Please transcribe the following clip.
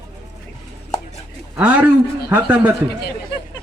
6-19.